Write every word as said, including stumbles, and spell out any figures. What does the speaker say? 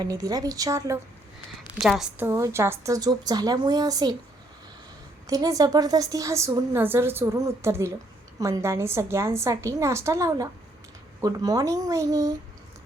तिला विचारलं. जास्त जास्त झोप झाल्यामुळे असेल. तिने जबरदस्ती हसून नजर चोरून उत्तर दिलं. मंदाने सगळ्यांसाठी नाश्ता लावला. गुड मॉर्निंग वहिनी.